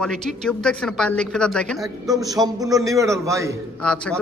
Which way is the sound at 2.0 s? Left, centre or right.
Centre.